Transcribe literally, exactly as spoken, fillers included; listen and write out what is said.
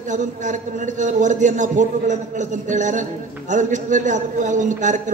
ಅದೊಂದು ಕಾರ್ಯಕ್ರಮ ನಡೀತದ, ವರದಿಯನ್ನ ಫೋಟೋಗಳನ್ನ ಕಳಿಸಂತ ಹೇಳ್ಯಾರ. ಅದ್ರ ಇಷ್ಟರಲ್ಲಿ ಅದಕ್ಕೂ ಒಂದು ಕಾರ್ಯಕ್ರಮ.